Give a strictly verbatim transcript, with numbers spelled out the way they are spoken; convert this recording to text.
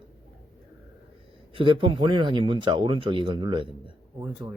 휴대폰 본인 확인 문자 오른쪽 이걸 눌러야 됩니다. 오른쪽으로.